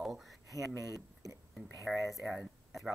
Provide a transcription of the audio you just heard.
handmade in Paris and throughout.